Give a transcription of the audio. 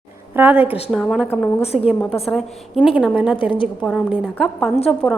ராதே கிருஷ்ணா. வணக்கம், நான் உங்கள் சுகியம்மா பேசுகிறேன். இன்றைக்கி நம்ம என்ன தெரிஞ்சுக்க போகிறோம் அப்படின்னாக்கா, பஞ்சபுராணம்.